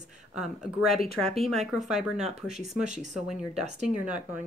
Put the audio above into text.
Grabby trappy microfiber, not pushy smushy. So when you're dusting, you're not going